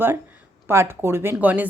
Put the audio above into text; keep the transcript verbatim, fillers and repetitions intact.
পাঠ করবেন গণেশ।